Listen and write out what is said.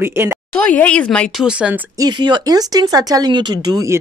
And so here is my 2 cents. If your instincts are telling you to do it,